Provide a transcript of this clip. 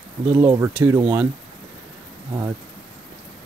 A little over 2 to 1.